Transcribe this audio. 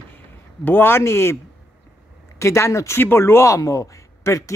Buoni che danno cibo all'uomo, per chi